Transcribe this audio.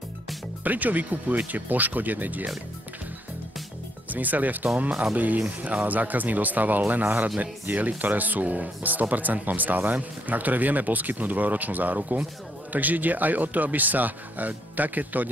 Prečo vykupujete poškodené diely? Zmysel je v tom, aby zákazník dostával len náhradné diely, ktoré sú v 100% stave, na ktoré vieme poskytnúť dvojročnú záruku. Takže ide aj o to, aby sa takéto